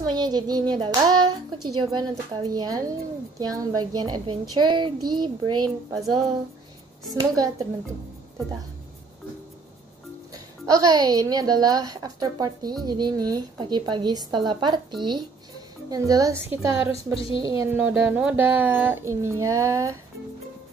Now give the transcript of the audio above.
Semuanya, jadi ini adalah kunci jawaban untuk kalian yang bagian adventure di Brain Puzzle. Semoga terbentuk. Dadah. Oke, ini adalah after party. Jadi ini pagi-pagi setelah party. Yang jelas kita harus bersihin noda-noda ini ya.